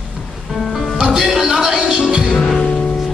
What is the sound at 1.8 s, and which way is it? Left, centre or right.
Music, right.